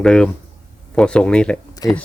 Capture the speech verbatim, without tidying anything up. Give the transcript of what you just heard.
เดิม พอทรงนี้แหละไอ้